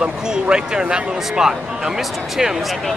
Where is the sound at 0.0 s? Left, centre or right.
Centre.